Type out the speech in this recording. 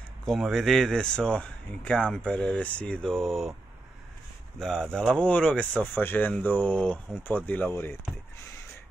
Come vedete sto in camper vestito da lavoro che sto facendo un po' di lavoretti.